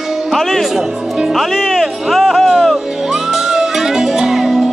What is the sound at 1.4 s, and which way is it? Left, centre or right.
Music, centre.